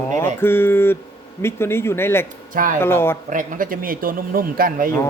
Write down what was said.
ใน rack คือ mix ตัวนี้อยู่ใน rack ใช่ ตลอด rack มันก็จะมีไอ้ตัวนุ่มๆกั้นไว้อยู่